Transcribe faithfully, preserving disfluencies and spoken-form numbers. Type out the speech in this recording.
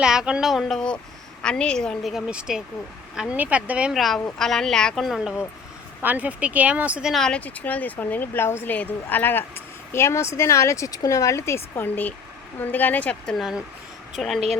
లేకుండా ఉండవు అన్నీ. ఇదిగోండి ఇక మిస్టేకు. అన్నీ పెద్దవేం రావు, అలా అని లేకుండా ఉండవు. వన్ ఫిఫ్టీకి ఏం వస్తుంది అని ఆలోచించుకునే వాళ్ళు తీసుకోండి. దీనికి బ్లౌజ్ లేదు. అలాగా ఏమొస్తుంది అని ఆలోచించుకునే వాళ్ళు తీసుకోండి, ముందుగానే చెప్తున్నాను. చూడండి.